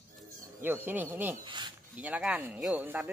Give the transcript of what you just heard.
Yuk sini, ini dinyalakan. Yuk, ntar.